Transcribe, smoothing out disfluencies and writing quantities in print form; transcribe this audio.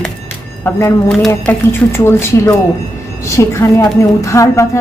আপনার মনে একটা কিছু চলছিল, সেখানে আপনি উথাল পাথাল।